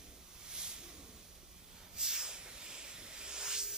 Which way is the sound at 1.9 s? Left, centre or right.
Right.